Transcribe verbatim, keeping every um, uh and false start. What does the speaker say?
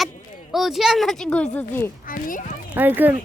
어, 지안나 찍고 있었지? 아니. 아니, 그.